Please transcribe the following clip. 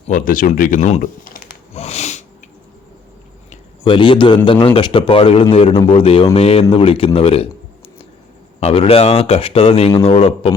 വർദ്ധിച്ചുകൊണ്ടിരിക്കുന്നുമുണ്ട്. വലിയ ദുരന്തങ്ങളും കഷ്ടപ്പാടുകളും നേരിടുമ്പോൾ ദൈവമേ എന്ന് വിളിക്കുന്നവർ അവരുടെ ആ കഷ്ടത നീങ്ങുന്നതോടൊപ്പം